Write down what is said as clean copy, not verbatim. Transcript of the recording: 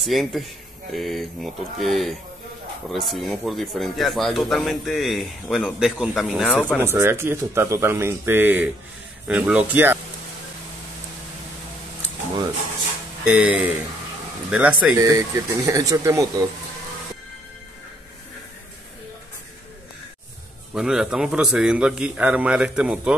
Siente, un motor que recibimos por diferentes fallos. Totalmente, bueno, descontaminado. Entonces, como se ve aquí, esto está totalmente bloqueado del aceite que tenía hecho este motor. Bueno, ya estamos procediendo aquí a armar este motor.